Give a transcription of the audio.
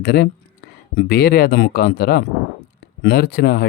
ಬೇರೆಯಾದ ಮುಖಾಂತರ ನರ್ಚನಹಳ್ಳಿ.